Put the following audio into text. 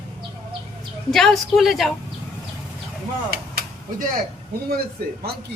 যাও স্কুলে যাও। মা, ওই দেখ হনুমান এসছে, মাংকি।